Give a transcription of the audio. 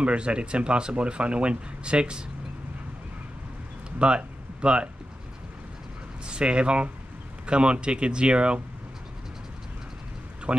Numbers that it's impossible to find a win. 6. But 7. Come on, ticket 0.